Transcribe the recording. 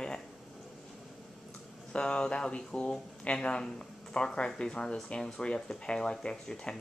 Yet. So that would be cool. And Far Cry 3 is one of those games where you have to pay like the extra $10.